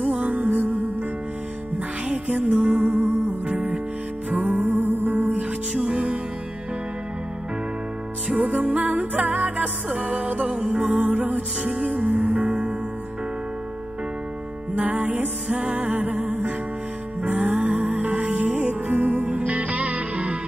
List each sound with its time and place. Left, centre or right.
0.4 s music: right
2.0 s music: right
5.7 s music: right
8.4 s music: right
10.5 s music: right
11.6 s music: right
14.8 s music: right
15.4 s music: right
15.7 s music: right